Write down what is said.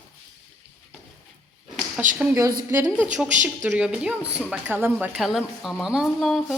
Aşkım, gözlüklerin de çok şık duruyor, biliyor musun? Bakalım bakalım. Aman Allah'ım.